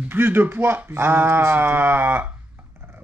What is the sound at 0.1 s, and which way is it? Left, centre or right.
Speech, right.